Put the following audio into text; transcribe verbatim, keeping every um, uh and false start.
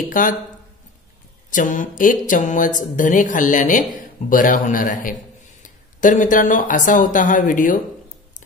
एका चम एक चम्मच धने खाल्ल्याने बरा होणार आहे. तर मित्रांनो, असा होता हा व्हिडिओ.